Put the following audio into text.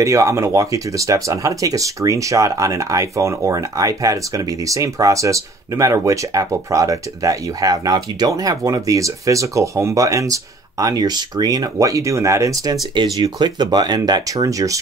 Video, I'm going to walk you through the steps on how to take a screenshot on an iPhone or an iPad. It's going to be the same process no matter which Apple product that you have. Now, if you don't have one of these physical home buttons on your screen, what you do in that instance is you click the button that turns your